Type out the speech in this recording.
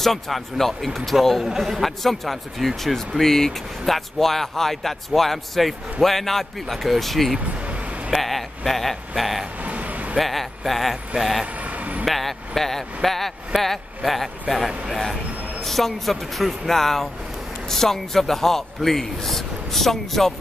Sometimes we're not in control, and sometimes the future's bleak. That's why I hide, that's why I'm safe when I bleat like a sheep. Bear, bear, bear, bear, bear, bear, bear, bear, bear, bear, bear, bear, bear. Songs of the truth now, songs of the heart, please. Songs of